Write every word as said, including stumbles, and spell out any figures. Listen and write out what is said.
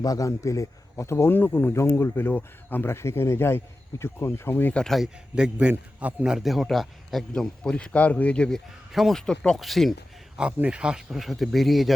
বাগান পেলে অথবা অন্য কোনো জঙ্গল পেলেও আমরা সেখানে যাই, কিছুক্ষণ সময় কাটাই, দেখবেন আপনার দেহটা একদম পরিষ্কার হয়ে যাবে, সমস্ত টক্সিন আপনি শ্বাস প্রশ্বাসে বেরিয়ে যাবে।